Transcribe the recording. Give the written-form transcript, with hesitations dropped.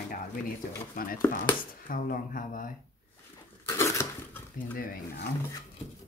My God, we need to open it fast. How long have I been doing now?